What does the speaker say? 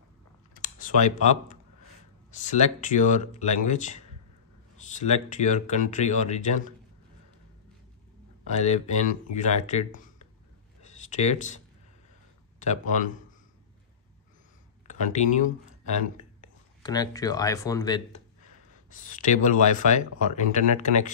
Swipe up, select your language, select your country or region. I live in United States. Tap on continue and connect your iPhone with stable Wi-Fi or internet connection.